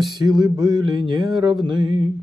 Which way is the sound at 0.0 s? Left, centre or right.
Centre.